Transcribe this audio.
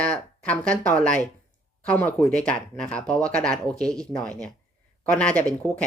ทำขั้นตอนอะไร เข้ามาคุยด้วยกันนะครับ เพราะว่ากระดาน OKX อีกหน่อยเนี่ย ก็น่าจะเป็นคู่แข่ง